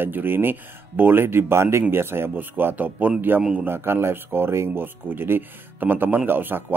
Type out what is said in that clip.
Dan juri ini boleh dibanding biasanya bosku, ataupun dia menggunakan live scoring bosku. Jadi teman-teman nggak usah